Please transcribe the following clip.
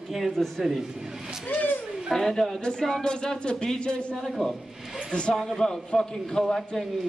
Kansas City. And this song goes out to BJ Senecal. It's a song about fucking collecting